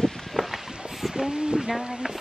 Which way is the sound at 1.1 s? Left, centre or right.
Centre.